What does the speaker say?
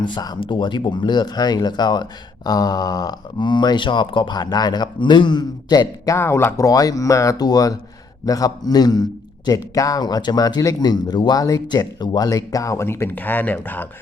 3 ตัวที่ผมเลือกให้แล้วก็ ไม่ชอบก็ผ่านได้นะครับ 1 7 9 หลักร้อยมาตัว นะครับ 1 7 9 อาจจะมาที่เลข 1 หรือว่าเลข 7 หรือว่าเลข 9 อันนี้เป็นแค่แนวทาง